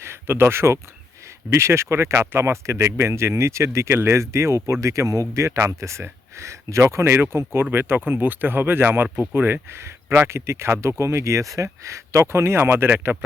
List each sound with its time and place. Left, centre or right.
0.0 s speech: right